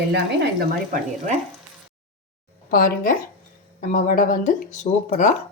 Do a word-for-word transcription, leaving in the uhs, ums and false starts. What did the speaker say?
எல்லாமே நான் இந்த மாதிரி பண்ணிடுறேன். பாருங்கள், நம்ம வடை வந்து சூப்பராக.